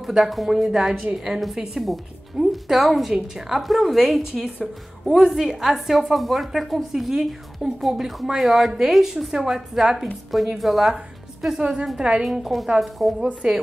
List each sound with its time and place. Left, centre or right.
0.0 s a woman's voice: centre
11.6 s a woman's voice: centre
12.3 s a woman's voice: centre
13.4 s speech: right